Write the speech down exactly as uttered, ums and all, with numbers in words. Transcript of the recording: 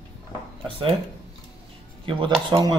Tá certo? Aqui eu vou dar só uma.